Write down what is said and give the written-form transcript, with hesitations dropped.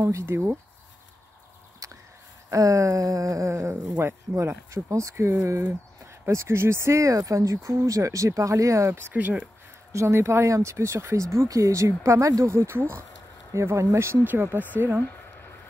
En vidéo. Ouais, voilà, je pense que... Parce que je sais, enfin du coup, j'ai parlé, parce que j'en ai parlé un petit peu sur Facebook et j'ai eu pas mal de retours. Il va y avoir une machine qui va passer là.